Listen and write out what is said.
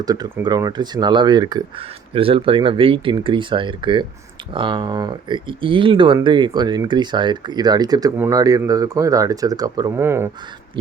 கொடுத்துட்ருக்கோம். Ground rich நல்லாவே இருக்குது. ரிசல்ட் பார்த்திங்கன்னா வெயிட் இன்க்ரீஸ் ஆகிருக்கு, ஈல்டு வந்து கொஞ்சம் இன்க்ரீஸ் ஆகிருக்கு. இது அடிக்கிறதுக்கு முன்னாடி இருந்ததுக்கும் இதை அடித்ததுக்கப்புறமும்.